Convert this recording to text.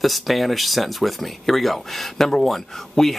the Spanish sentence with me. Here we go. Number one, we